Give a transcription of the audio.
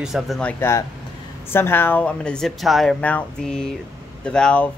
Something like that. Somehow I'm going to zip tie or mount the valve.